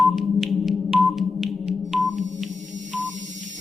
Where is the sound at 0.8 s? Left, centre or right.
Centre.